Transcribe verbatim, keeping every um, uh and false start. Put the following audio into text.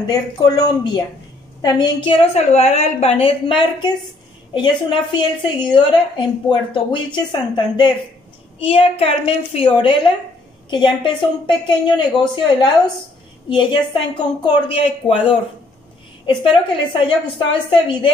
Colombia. También quiero saludar a Albanet Márquez, ella es una fiel seguidora en Puerto Wilches, Santander. Y a Carmen Fiorella, que ya empezó un pequeño negocio de helados y ella está en Concordia, Ecuador. Espero que les haya gustado este video.